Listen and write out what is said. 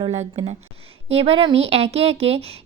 লাগবে না। এবার আমি একে একে।